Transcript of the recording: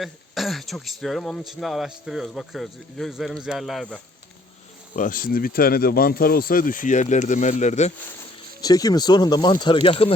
Çok istiyorum. Onun için de araştırıyoruz, bakıyoruz. Gözlerimiz yerlerde. Bak şimdi bir tane de mantar olsaydı şu yerlerde merlerde. Çekimin sonunda mantarı yakında.